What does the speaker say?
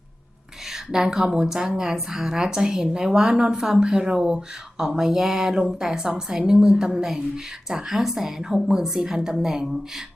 ด้านข้อมูลจ้างงานสหรัฐจะเห็นได้ว่า Non-Farm Payroll ออกมาแย่ลงแต่ 210,000 ตำแหน่ง จาก 564,000 ตำแหน่ง